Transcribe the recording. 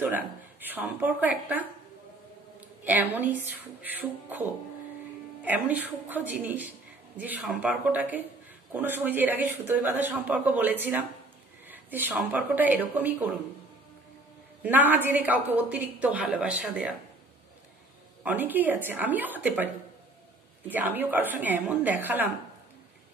সুতরাং সম্পর্ক একটা এমনই সূক্ষ্ম জিনিস যে সম্পর্কটাকে কোনো সময়, যে এর আগে সুতোয় বাঁধা সম্পর্ক বলেছিলাম, যে সম্পর্কটা এরকমই করুন, না জেনে কাউকে অতিরিক্ত ভালোবাসা দেয়া। অনেকেই আছে, আমিও হতে পারি যে আমিও কারোর সঙ্গে এমন দেখালাম।